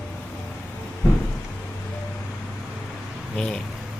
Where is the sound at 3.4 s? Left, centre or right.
Centre.